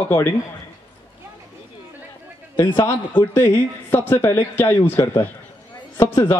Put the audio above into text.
According इंसान उठते ही सबसे पहले क्या यूज करता है? सबसे ज्यादा।